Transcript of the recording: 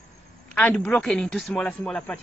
and broken into smaller, smaller particles.